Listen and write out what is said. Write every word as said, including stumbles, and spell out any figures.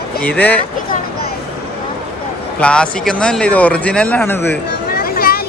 ഇത് പ്ലാസ്റ്റിക് ഒന്നുമല്ല, ഇത് ഒറിജിനലാണിത്.